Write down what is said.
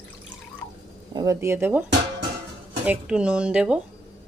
এবার দিয়ে দেব একটু নুন দেব।